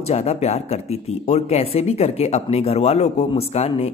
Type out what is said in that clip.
ज्यादा प्यार करती थी और कैसे भी करके अपने घर वालों को मुस्कान ने।